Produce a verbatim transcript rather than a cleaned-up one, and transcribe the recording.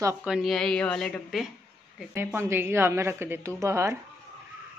साफ करनी है ये वाले डब्बे। मैं पंखे की हवा में रख देती हूँ बाहर।